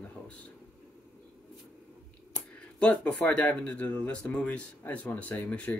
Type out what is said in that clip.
The Host. But before I dive into the list of movies, I just want to say make sure you